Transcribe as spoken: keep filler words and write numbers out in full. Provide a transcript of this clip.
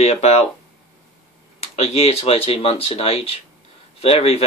About a year to eighteen months in age. Very, very.